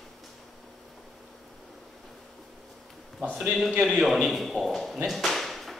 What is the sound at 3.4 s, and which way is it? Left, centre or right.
A man's voice, centre.